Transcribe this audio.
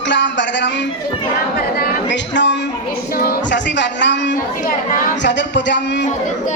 சுக்லாம் வரதனம் விஷ்ணும் சசிவர்ணம் சதுர்புஜம்.